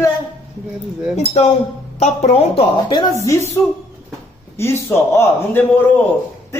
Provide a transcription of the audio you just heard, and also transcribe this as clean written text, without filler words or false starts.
Filé. Então, tá pronto, ó. Apenas isso. Isso, ó, não demorou.